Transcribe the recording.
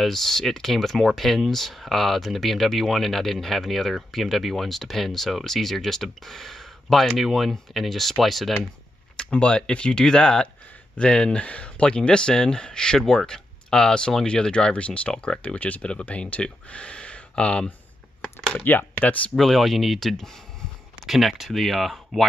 It came with more pins than the BMW one, and I didn't have any other BMW ones to pin, so it was easier just to buy a new one and then just splice it in. But if you do that, then plugging this in should work, so long as you have the drivers installed correctly, which is a bit of a pain too. But yeah, that's really all you need to connect the wire.